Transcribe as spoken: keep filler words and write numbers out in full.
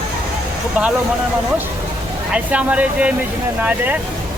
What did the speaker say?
খুব ভালো মনের মানুষ। আইসে আমার এই যে মেশিনে না দেয়।